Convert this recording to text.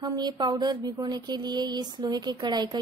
हम ये पाउडर भिगोने के लिए इस लोहे के कढ़ाई का।